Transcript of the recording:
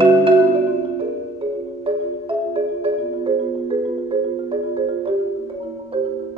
(no speech)